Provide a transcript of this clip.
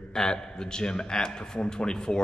At the gym at Perform24.